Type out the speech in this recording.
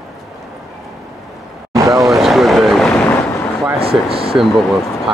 Embellished with the classic symbol of